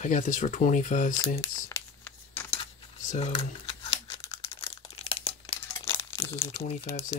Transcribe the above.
I got this for 25 cents. So this was a 25 cent.